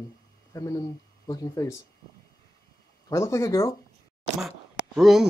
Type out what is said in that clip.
Feminine looking face. Do I look like a girl? My room.